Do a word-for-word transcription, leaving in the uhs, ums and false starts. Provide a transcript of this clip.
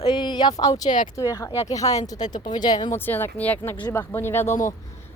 Y, Ja w aucie, jak tu jecha, jak jechałem tutaj, to powiedziałem emocje jak, jak na grzybach, bo nie wiadomo.